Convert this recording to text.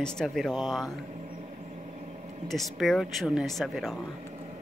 Of it all, the spiritualness of it all.